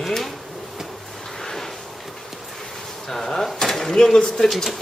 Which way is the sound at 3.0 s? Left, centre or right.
Centre.